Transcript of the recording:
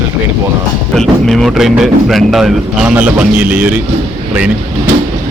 Train പോകുന്നതാണ്. MEMU ട്രെയിനിന്റെ ഫ്രണ്ടാണ് ഇത്. കാണാൻ നല്ല ഭംഗിയില്ലേ ഈ ഒരു ട്രെയിന്?